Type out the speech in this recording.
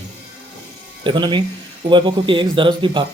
এখন আমি উভয় পক্ষকে এক্স দ্বারা যদি ভাগ।